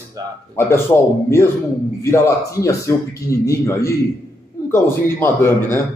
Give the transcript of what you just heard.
Exato. Mas, pessoal, mesmo um vira-latinha seu pequenininho aí, um cãozinho de madame, né?